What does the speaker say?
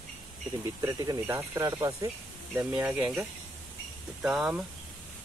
ඉතින් බිත්තර ටික නිදහස් කරාට පස්සේ දැන් මෙයාගේ ඇඟ ඉතාම